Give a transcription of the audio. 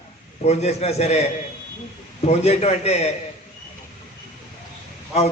Phone చేసినా సరే, phone చేయటం అంటే మా.